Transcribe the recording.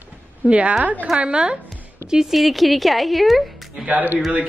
Yeah, Karma, do you see the kitty cat here? You got to be really